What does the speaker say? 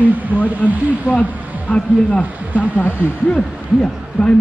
Freude am Skisport. Akira Sasaki führt hier beim